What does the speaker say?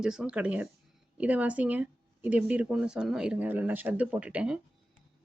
கிடையாது. இதை வாசிங்க, இது எப்படி இருக்கும்னு சொன்னோம். இருங்க, அதில் நான் ஷத்து போட்டுட்டேன்.